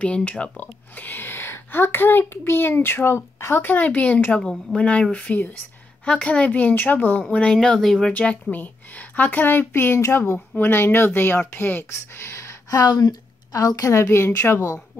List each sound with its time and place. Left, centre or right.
0.0 s a child's voice: centre
8.1 s a child's voice: centre; by 14.8 s left